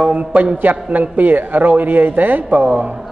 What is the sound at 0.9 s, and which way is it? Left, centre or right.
A woman's voice, right.